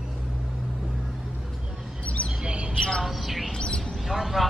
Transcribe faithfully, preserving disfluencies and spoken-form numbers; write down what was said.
Today in Charles Street, North Rock.